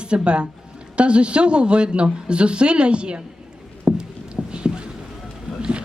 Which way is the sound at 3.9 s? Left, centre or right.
Right.